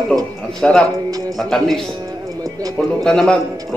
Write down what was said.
Ito, ang sarap, matamis. Pulutan naman.